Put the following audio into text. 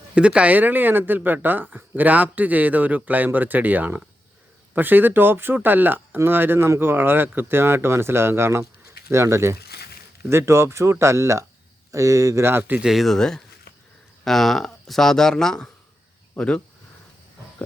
ഇത് കൈരളി ഇനത്തിൽപ്പെട്ട ഗ്രാഫ്റ്റ് ചെയ്ത ഒരു ക്ലൈംബർ ചെടിയാണ്. പക്ഷേ ഇത് ടോപ്പ് ഷൂട്ടല്ല എന്ന കാര്യം നമുക്ക് വളരെ കൃത്യമായിട്ട് മനസ്സിലാകും. കാരണം ഇത് കണ്ടല്ലേ, ഇത് ടോപ്പ് ഷൂട്ടല്ല ഈ ഗ്രാഫ്റ്റ് ചെയ്തത്. സാധാരണ ഒരു